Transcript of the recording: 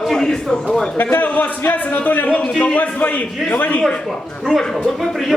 Активистов. Какая у вас связь с Анатолием Науменко? У вас двоих. Есть Говорите. просьба. Просьба. Вот мы приехали.